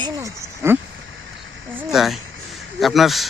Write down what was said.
হুম? তাই আপনার।